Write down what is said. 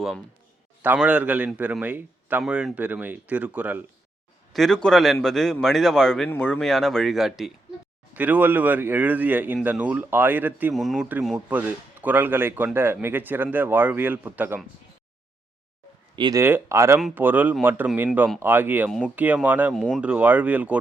தமிழர்களின் பெருமை, தமிழின் பெருமை திருக்குறள். திருக்குறள் என்பது மனித வாழ்வின் முழுமையான வழிகாட்டி. திருவள்ளுவர் எழுதிய இந்த நூல் 1330 குறள்களை கொண்ட மிகச்சிறந்த வாழ்வியல் புத்தகம். இது அறம், பொருள் மற்றும் இன்பம் ஆகிய முக்கியமான மூன்று வாழ்வியல்.